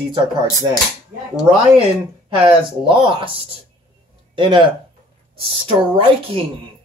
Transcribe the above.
Eats our cards then. Ryan has lost in a striking